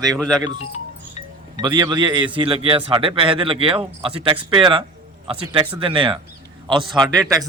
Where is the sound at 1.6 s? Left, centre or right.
Centre.